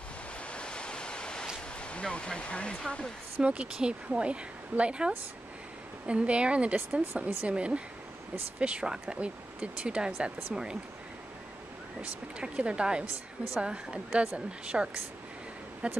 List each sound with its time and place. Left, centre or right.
0.5 s waves: centre
1.8 s speech: left
3.3 s speech: right
3.6 s speech: centre
12.4 s speech: right